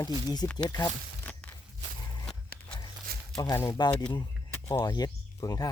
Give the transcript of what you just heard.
วันที่ 27 ครับ ต้องหาในบ้าวดินพ่อเฮ็ดเผิงท่า